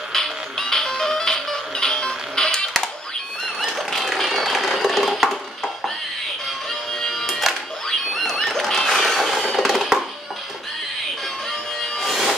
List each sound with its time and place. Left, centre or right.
0.1 s music: centre
3.6 s a sound: centre
6.9 s music: centre
7.9 s a sound: centre
9.6 s music: centre
11.8 s music: centre